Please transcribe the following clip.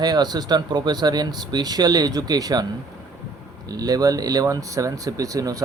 आहे Assistant Professor in Special Education, level 11, 7 CPCनुसार.